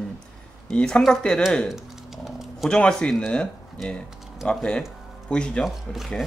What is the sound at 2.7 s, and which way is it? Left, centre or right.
Speech, centre.